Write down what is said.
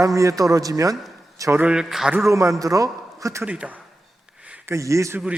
위에 떨어지면 저를 가루로 만들어 흩으리라. 그러니까 예수